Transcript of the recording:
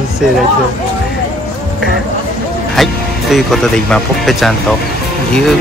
はい、ということで今ポッペちゃんと牛